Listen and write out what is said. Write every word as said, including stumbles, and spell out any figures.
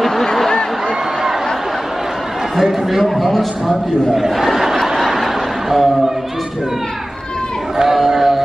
Hey Camille, how much time do you have? Uh, just kidding. Uh,